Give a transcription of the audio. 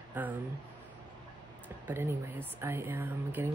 But anyways, I am getting